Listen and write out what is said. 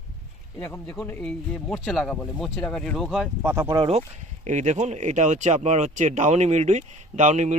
এরকম দেখুন, এই যে মরচে লাগা বলে, মরচে লাগা যে রোগ হয়, পাতা পড়া রোগ, এই দেখুন এটা হচ্ছে আপনার হচ্ছে ডাউনি মিলডুই। ডাউনি।